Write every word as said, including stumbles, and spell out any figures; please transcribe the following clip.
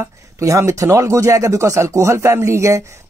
तो यहाँ मिथेनॉल हो जाएगा because alcohol family है।